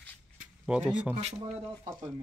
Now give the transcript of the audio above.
Bor 90. Yubkasi bor edi, topilmay.